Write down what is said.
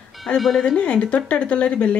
അതുപോലെ തന്നെ അതിന്റെ തൊട്ടടുത്തുള്ളൊരു ബെൽ